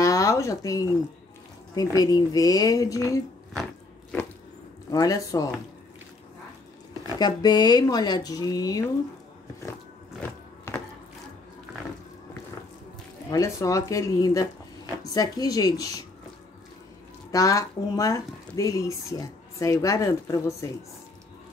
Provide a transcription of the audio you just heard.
Já tem temperinho verde. Olha só. Fica bem molhadinho. Olha só que linda. Isso aqui, gente, tá uma delícia. Isso aí eu garanto pra vocês.